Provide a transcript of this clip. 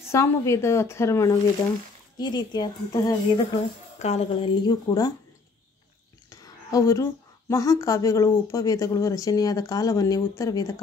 ಸಾಮವೇದ, ಅಥರ್ವಣ ವೇದ ಈ ರೀತಿಯಾದಂತಹ ವೇದಗಳ ಕಾಲಗಳಲ್ಲಿಯೂ ಕೂಡ ಅವರು ಮಹಾಕಾವ್ಯಗಳು, ಉಪವೇದಗಳು ರಚನೆಯಾದ ಕಾಲವನ್ನೇ ಉತ್ತರ ವೇದ.